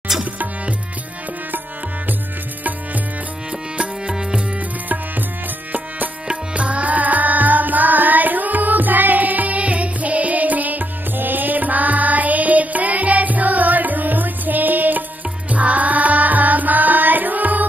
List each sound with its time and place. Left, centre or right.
0.2 s tabla: right
4.1 s music: centre
6.5 s music: right
15.5 s music: right